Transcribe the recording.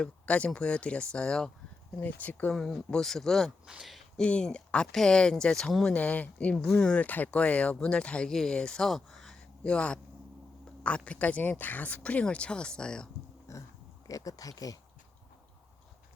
까지 보여드렸어요. 근데 지금 모습은 이 앞에 이제 정문에 이 문을 달 거예요. 문을 달기 위해서 요 앞에까지는 다 스프링을 채웠어요. 깨끗하게.